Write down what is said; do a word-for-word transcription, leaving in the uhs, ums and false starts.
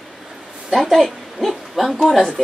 大体ね、ワンコーラスで。